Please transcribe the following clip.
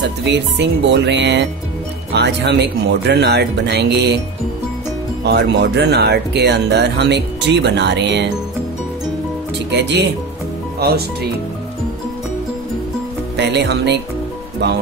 सतवीर सिंह बोल रहे हैं। आज हम एक मॉडर्न आर्ट बनाएंगे और मॉडर्न आर्ट के अंदर हम एक ट्री बना रहे हैं। ठीक है जी। और ट्री पहले हमने।